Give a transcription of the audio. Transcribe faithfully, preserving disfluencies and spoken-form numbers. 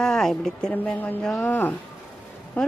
இப்படி திரும்ப கொஞ்சம்.